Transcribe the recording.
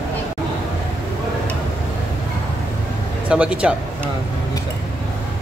Sambal kicap. Ha, sambal kicap.